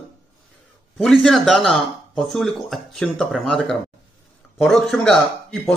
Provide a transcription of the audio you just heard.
పులిసిన దాన పశువులకు అత్యంత ప్రమాదకరం. పరోక్షంగా ఈ